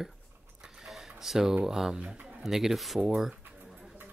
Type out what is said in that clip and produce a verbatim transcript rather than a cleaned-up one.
So um, negative four.